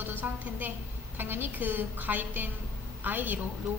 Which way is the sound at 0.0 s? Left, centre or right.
Right.